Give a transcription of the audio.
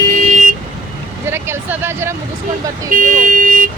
ಜರ ಕೆಲಸದ ಜರ ಮುಗಿಸ್ಕೊಂಡು ಬರ್ತೀವಿ.